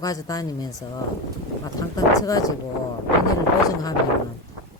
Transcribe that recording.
가져다니면서 막 탕탕 쳐가지고 비닐을 고정하면은.